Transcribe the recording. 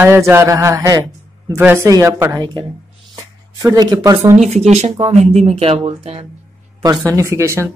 जा रहा है वैसे ही आप पढ़ाई करें। फिर देखिए पर्सोनिफिकेशन को हम हिंदी में क्या बोलते हैं? पर्सोनिफिकेशन।